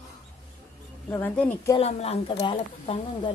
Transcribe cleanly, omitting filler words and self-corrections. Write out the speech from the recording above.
இங்கே வந்து நிற்கலாம்ல, அங்கே வேலை பார்த்தாங்க. இங்கே.